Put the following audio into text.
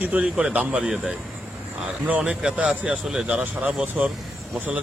তৈরি করে দাম বাড়িয়ে দেয়। আর আমরা অনেক ক্রেতা আছি আসলে যারা সারা বছর মশলা।